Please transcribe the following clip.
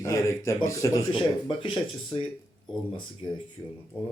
Diyerekten bir stetoskopu. Bakış açısı olması gerekiyor onun. Ona.